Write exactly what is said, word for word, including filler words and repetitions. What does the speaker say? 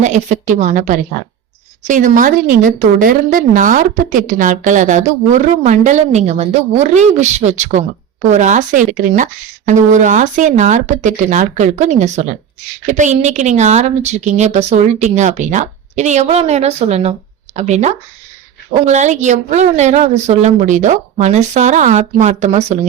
எஃபெக்டிவான பரிகாரம். ஸோ இது மாதிரி நீங்க தொடர்ந்து நாற்பத்தி எட்டு நாட்கள், அதாவது ஒரு மண்டலம் நீங்க வந்து ஒரே விஷ் வச்சுக்கோங்க. இப்போ ஒரு ஆசை எடுக்கிறீங்கன்னா அந்த ஒரு ஆசையை நாற்பத்தெட்டு நாட்களுக்கும் நீங்க சொல்லணும். இப்ப இன்னைக்கு நீங்க ஆரம்பிச்சிருக்கீங்க, இப்ப சொல்லிட்டீங்க அப்படின்னா இது எவ்வளவு நேரம் சொல்லணும் அப்படின்னா உங்களால எவ்வளவு நேரம் அதை சொல்ல முடியுதோ மனசார ஆத்மார்த்தமா சொல்லுங்க.